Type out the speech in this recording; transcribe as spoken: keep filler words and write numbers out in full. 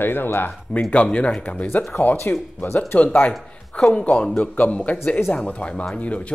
Thấy rằng là mình cầm như này cảm thấy rất khó chịu và rất trơn tay, không còn được cầm một cách dễ dàng và thoải mái như đời trước.